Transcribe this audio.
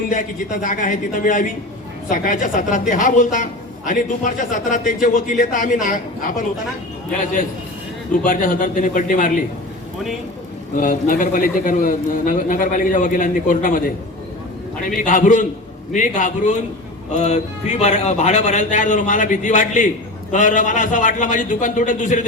द्या की जिथं जागा आहे तिथं मिळावी. सकाळच्या सत्रात ते हा बोलता आणि दुपारच्या सत्रात त्यांचे वकील येतात. आम्ही ना आपण होता ना? येस, दुपारच्या सत्रात त्यांनी पलटी मारली. कोणी? नगरपालिकेच्या वकिलांनी कोर्टामध्ये. आणि मी घाबरून फी भाडं भरायला तयार झालो. मला भीती वाटली, तर मला असं वाटलं माझी दुकान तुटेल दुसरे.